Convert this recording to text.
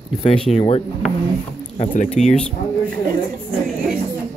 You finishing your work after like 2 years?